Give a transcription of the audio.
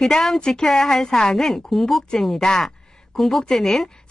그 다음 지켜야 할 사항은 공복제입니다. 공복제는